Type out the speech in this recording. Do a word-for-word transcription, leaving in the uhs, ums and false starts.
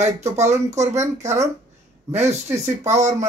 দায়িত্ব পালন করবেন, কারণ ম্যাজিস্ট্রেসি পাওয়ার।